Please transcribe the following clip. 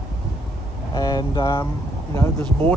And you know, there's more